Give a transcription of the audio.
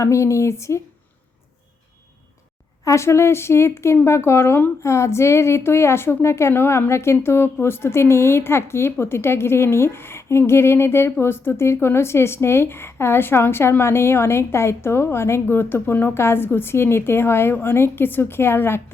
নামিয়ে নিয়েছি। আসলে শীত কিংবা গরম, যে ঋতুই আসুক না কেন আমরা কিন্তু প্রস্তুতি নিয়েই থাকি। প্রতিটা গৃহিণীদের প্রস্তুতির কোনো শেষ নেই। সংসার মানেই অনেক দায়িত্ব, অনেক গুরুত্বপূর্ণ কাজ গুছিয়ে নিতে হয়, অনেক কিছু খেয়াল রাখতে।